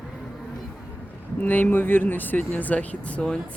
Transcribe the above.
Неймовірний сьогодні захід сонця.